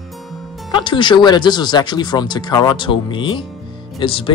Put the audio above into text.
Not too sure whether this was actually from TakaraTomy. It's